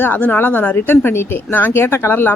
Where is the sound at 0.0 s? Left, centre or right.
Left.